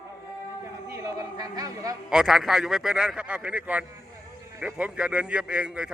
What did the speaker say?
เจ้าหน้าที่เรากำลังทานข้าวอยู่ครับ เอาทานข้าวอยู่ไม่เป็นไรนะครับเอาแค่นี้ก่อน เดี๋ยวผมจะเดินเยี่ยมเองโดย